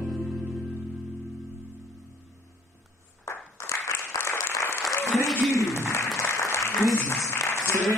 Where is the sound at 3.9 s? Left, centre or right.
Left.